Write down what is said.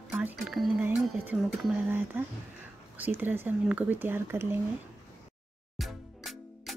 5 लटकन लगाएंगे जैसे मुकुट में लगाया था, उसी तरह से हम इनको भी तैयार कर लेंगे।